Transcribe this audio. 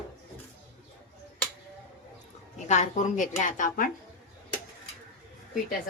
हे गार करून घेतले. आता आपण पिठाचं.